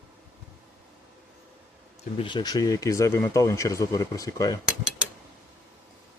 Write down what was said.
Тим більше, якщо є якийсь зайвий метал, він через отвори просікає.